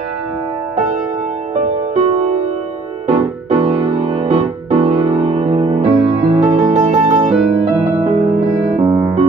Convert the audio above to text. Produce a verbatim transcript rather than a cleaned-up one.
(no speech)